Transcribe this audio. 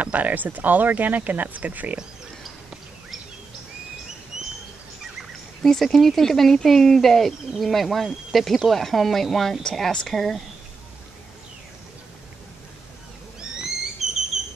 Butters. It's all organic and that's good for you. Lisa, can you think of anything that we might want, that people at home might want to ask her?